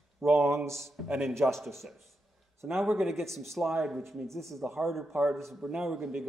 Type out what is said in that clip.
wrongs, and injustices. So now we're going to get some slide, which means this is the harder part. Now we're going to be